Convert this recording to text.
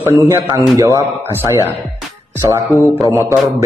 Sepenuhnya tanggung jawab saya selaku promotor.